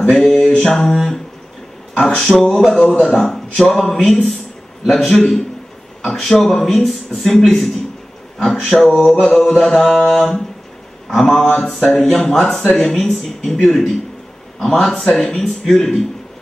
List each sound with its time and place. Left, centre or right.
0.1 s a sound: centre
0.6 s mantra: centre
2.0 s speech: centre
2.5 s a man's voice: centre
9.6 s a man's voice: centre